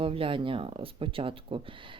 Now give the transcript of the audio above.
Додавання спочатку.